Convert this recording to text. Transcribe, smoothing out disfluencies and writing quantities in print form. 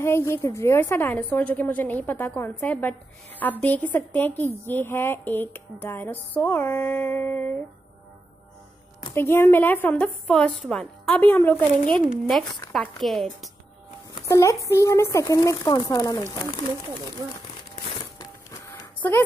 है ये एक रेयर सा डायनासोर जो कि मुझे नहीं पता कौन सा है, बट आप देख ही सकते हैं कि ये है एक डायनासोर। तो ये हमें मिला है from the first one. अभी हम लोग करेंगे next packet. So let's see हमें सेकंड में कौन सा वाला मिलता है। So guys.